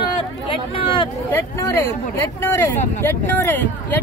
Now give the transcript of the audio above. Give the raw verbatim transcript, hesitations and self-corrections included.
எட்நூறு எட்நூறு எட்நூறு எட்நூறு.